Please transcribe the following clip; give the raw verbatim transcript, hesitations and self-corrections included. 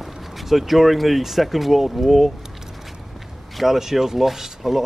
So during the Second World War, Galashiels lost a lot.